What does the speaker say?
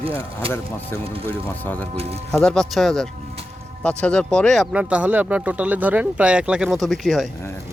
হাজার 500 মতন পড়বে, 5-6 হাজার পড়বে। হাজার 5-6 হাজার, 5-6 হাজার পরে আপনার তাহলে আপনার টোটালে ধরেন প্রায় 1 লাখের মতো বিক্রি হয়। হ্যাঁ।